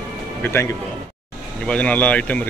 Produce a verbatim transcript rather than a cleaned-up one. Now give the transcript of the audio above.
Okay, thank you bro. இங்கே பார்த்தீங்கன்னா நல்லா ஐட்டம்.